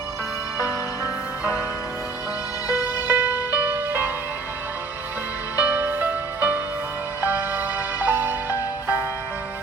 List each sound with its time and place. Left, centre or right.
0.6 s music: left
3.1 s music: right
5.5 s music: right